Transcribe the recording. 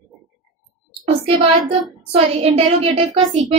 उसके बाद sorry interrogative का सीक्वेंस।